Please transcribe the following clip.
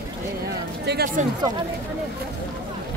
这个慎重。